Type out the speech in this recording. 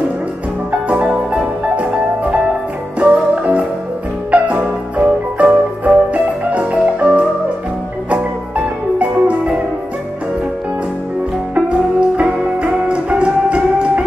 (no speech)